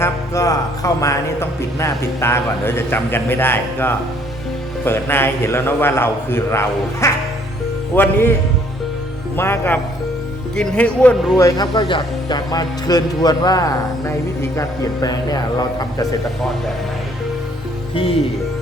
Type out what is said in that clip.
ครับก็เข้ามานี่ต้องปิดหน้าปิดตาก่อนเดี๋ยวจะจำกันไม่ได้ ก็ เปิดหน้าให้เห็นแล้วนะว่าเราคือเรา วันนี้ มากับ กินให้อ้วนรวยครับ ก็อยากจะมาเชิญชวนว่าในวิธีการเปลี่ยนแปลงเนี่ยเราทำเกษตรกรแบบไหน ที่